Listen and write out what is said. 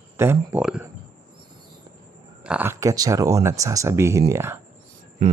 Temple. Aakyat siya roon at sasabihin niya,